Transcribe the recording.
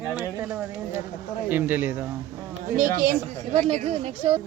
ఏం తెలియదా? నీకేం? ఎవరు నెక్స్ట్?